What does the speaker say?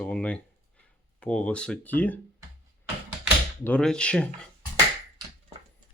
Вони по висоті, до речі.